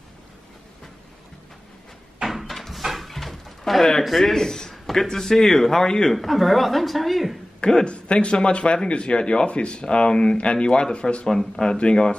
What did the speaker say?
Hi there, Chris. Good to see you. How are you? I'm very well, thanks. How are you? Good. Thanks so much for having us here at your office. And you are the first one doing our